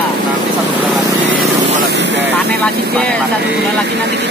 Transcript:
Nanti satu bulan lagi, dua lagi guys. Panen lagi guys, satu bulan lagi nanti.